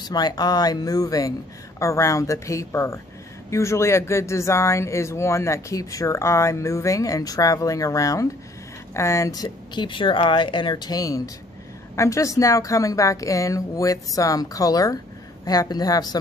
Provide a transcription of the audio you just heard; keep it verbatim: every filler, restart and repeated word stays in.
My eye moving around the paper. Usually a good design is one that keeps your eye moving and traveling around and keeps your eye entertained. I'm just now coming back in with some color. I happen to have some